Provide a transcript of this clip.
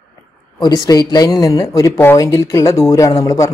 ഒരു സ്ട്രെയിറ്റ് ലൈനിൽ നിന്ന് ഒരു പോയിന്റിലേക്കുള്ള ദൂരമാണ് നമ്മൾ പറഞ്ഞത്.